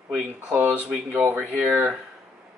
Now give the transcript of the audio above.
We can close, we can go over here.